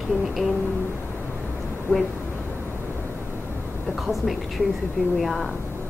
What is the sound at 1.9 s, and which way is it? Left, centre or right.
Speech, left.